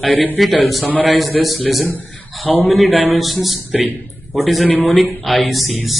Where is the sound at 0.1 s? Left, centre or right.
Left.